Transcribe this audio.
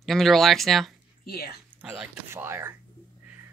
You want me to relax now? Yeah. I like the fire.